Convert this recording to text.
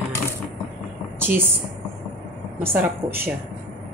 Cheese. Masarap po siya.